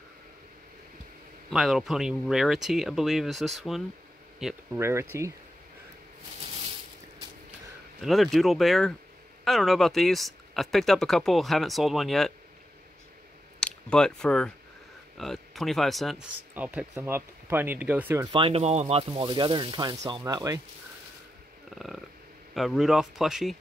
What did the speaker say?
My Little Pony Rarity, I believe, is this one. Yep, Rarity. Another Doodlebear. I don't know about these. I've picked up a couple, haven't sold one yet. But for 25 cents, I'll pick them up. I probably need to go through and find them all and lot them all together and try and sell them that way. A Rudolph plushie.